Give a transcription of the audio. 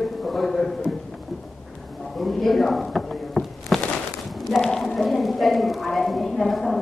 القضاء الإداري في ما عندهمش شريعة. لا، إحنا خلينا نتكلم على ان إحنا مثلا.